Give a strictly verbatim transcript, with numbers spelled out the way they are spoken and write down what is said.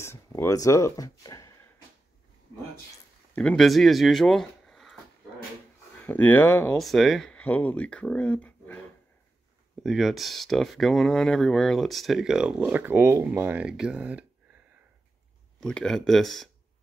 What's up? Much. You've been busy as usual? Trying. Yeah, I'll say. Holy crap. Yeah. You got stuff going on everywhere. Let's take a look. Oh my God. Look at this.